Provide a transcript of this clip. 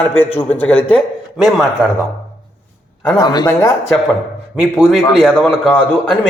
పేరు చూపించగలిగితే మేము మాట్లాడదాం అని అందంగా చెప్పండి. మీ పూర్వీకులు ఎదవలు కాదు అని.